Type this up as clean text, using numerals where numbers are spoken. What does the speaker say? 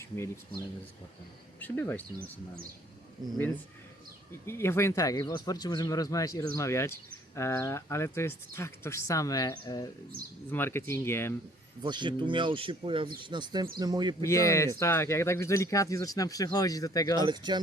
Mieli wspólnego ze sportem. Przebywaj z tymi osobami. Więc ja powiem tak, jakby o sporcie możemy rozmawiać i rozmawiać, ale to jest tak tożsame z marketingiem. Właśnie tu miało się pojawić następne moje pytanie. Jest, tak, jak tak już delikatnie zaczynam przechodzić do tego. Ale chciałem